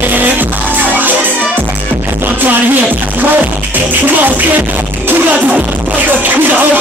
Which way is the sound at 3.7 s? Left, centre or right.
Right.